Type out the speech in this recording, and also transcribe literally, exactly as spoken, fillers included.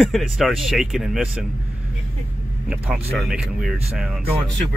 And it started shaking and missing. And the pump started making weird sounds. So. Going super.